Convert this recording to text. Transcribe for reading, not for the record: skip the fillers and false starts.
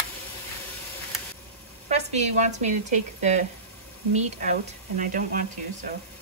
Recipe wants me to take the meat out, and I don't want to, so.